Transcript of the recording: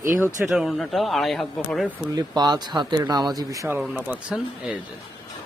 এই হচ্ছে এটার ওড়নাটা, 2.5 হাত বহরের ফুললি 5 হাতের নামাজি বিশাল ওড়না পাচ্ছেন। এই যে।